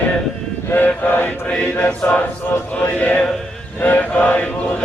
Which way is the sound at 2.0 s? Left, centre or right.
Left.